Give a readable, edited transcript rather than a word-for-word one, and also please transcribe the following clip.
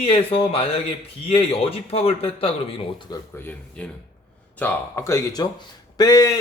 A에서 만약에 B의 여집합을 뺐다 그러면 이건 어떻게 할 거야? 얘는. 자, 아까 얘기했죠? 빼.